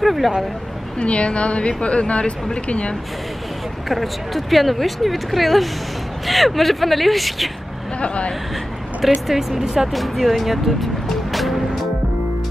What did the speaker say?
Відправляли. Ні, на республіки ні. Коротше, тут п'яну вишню відкрили. Може, по налівочки? Давай. 380 відділення тут.